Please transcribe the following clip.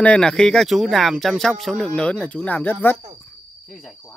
Nên là khi các chú làm chăm sóc số lượng lớn là chú làm rất vất.